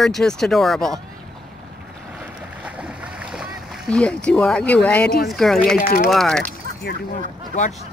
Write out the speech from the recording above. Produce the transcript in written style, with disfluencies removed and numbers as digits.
Just adorable. Yes, you are. You are Auntie's girl. Yes, you are. Here, do one. Watch.